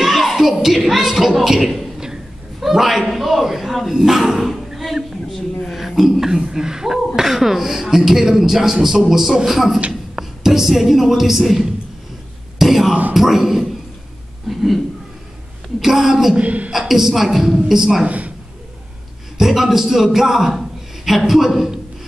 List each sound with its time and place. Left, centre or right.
0.0 s a sound: centre
2.6 s a man's voice: centre
3.2 s a sound: centre
7.2 s a man's voice: centre
12.5 s a sound: centre
13.1 s speech: centre
15.8 s a man's voice: centre
16.3 s a woman's voice: right
16.7 s a man's voice: centre
18.0 s a woman's voice: right
19.3 s a man's voice: centre